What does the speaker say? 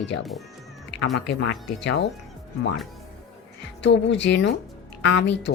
যাব। আমাকে মারতে চাও মারো, তবু যেন আমি।